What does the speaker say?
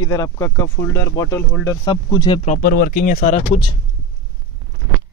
इधर आपका cup holder, bottle holder सब कुछ है, प्रॉपर वर्किंग है सारा कुछ।